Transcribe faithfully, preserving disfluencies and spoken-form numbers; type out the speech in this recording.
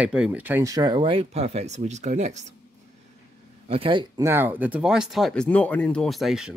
Okay, boom, it's changed straight away. Perfect. So we just go next. Okay, now the device type is not an indoor station.